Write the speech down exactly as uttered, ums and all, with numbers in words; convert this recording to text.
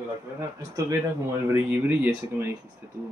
La clara, esto que era como el brilli brilli ese que me dijiste tú.